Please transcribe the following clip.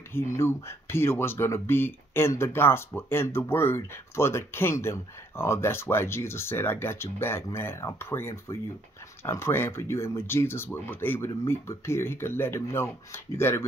He knew Peter was going to be in the gospel, in the word for the kingdom. Oh, that's why Jesus said, I got your back, man. I'm praying for you. I'm praying for you. And when Jesus was able to meet with Peter, he could let him know. You got to